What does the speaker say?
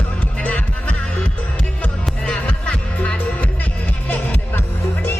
ตลาดมาใหม่แตงโมตลาดมาใหม่มาดูข้างในแดงสบายวันนี้